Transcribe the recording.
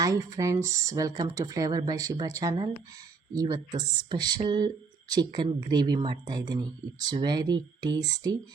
Hi friends, welcome to Flavour by Shiba channel. ಇವತ್ತು special chicken gravy ಮಾಡ್ತಾಯಿದ್ದೀನಿ. It's very tasty.